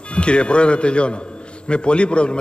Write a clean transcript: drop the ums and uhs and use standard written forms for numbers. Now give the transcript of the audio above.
Κύριε Πρόεδρε, τελειώνω. Με πολύ πρόβλημα.